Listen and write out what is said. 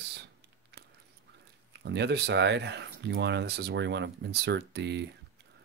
On the other side, this is where you want to insert the